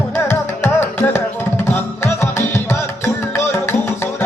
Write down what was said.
പുനരന്തർജനവും. തത്ര സമീപത്തുള്ളൊരു ഭൂസുര.